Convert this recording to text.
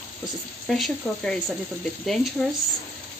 Because pressure cooker is a little bit dangerous.